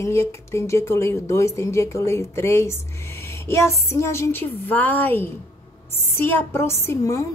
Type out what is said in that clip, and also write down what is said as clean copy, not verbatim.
Tem dia que eu leio dois, tem dia que eu leio três. E assim a gente vai se aproximando.